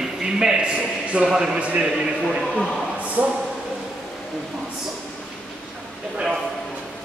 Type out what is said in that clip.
In mezzo, se lo fate come si deve, viene fuori un passo, e però.